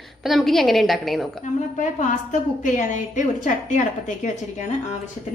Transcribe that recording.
അപ്പോൾ നമുക്കിനി എങ്ങനെ ഉണ്ടാക്കണേ നോക്കാം. നമ്മളിപ്പോൾ പാസ്ത കുക്ക് ചെയ്യാനായിട്ട് ഒരു ചട്ടി അടപ്പത്തേക്ക് വെച്ചിരിക്കുകയാണ്. ആവശ്യത്തിന്.